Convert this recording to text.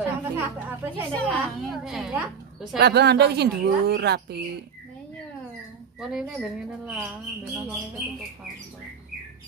Apa sih ya? Ya. Klabang anda sing dhuwur rapi. Lah iya. Kon ini ben ngene lah, ben ono ketutupan.